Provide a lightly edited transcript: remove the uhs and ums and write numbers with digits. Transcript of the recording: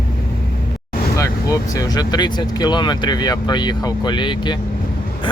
Так, хлопці, вже 30 кілометрів я проїхав колійки.